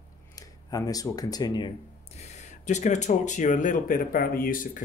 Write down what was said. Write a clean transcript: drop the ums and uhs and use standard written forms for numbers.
And this will continue. I'm just going to talk to you a little bit about the use of